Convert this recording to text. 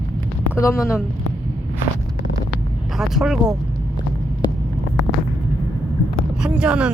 그러면은 다 철거. 환자는.